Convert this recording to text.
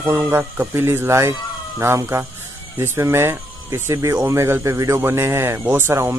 खोलूंगा Kapil is life नाम का, जिसमें मैं किसी भी ओमेगल पे वीडियो बने हैं, बहुत सारा।